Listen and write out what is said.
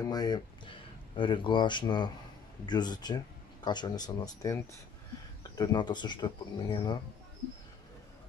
Има и реглаж на дюзите, качвани са на стенд, като едната също е подменена.